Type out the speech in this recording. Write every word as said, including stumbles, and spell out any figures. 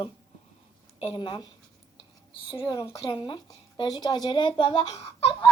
Elime sürüyorum kremimi. Birazcık acele et baba.